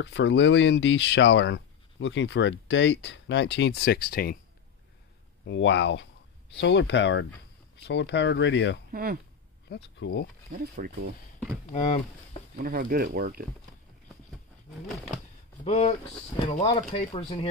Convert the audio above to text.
For Lillian D. Schallern. Looking for a date, 1916. Wow. Solar powered. Solar powered radio. That's cool. That is pretty cool. Wonder how good it worked. Books and a lot of papers in here.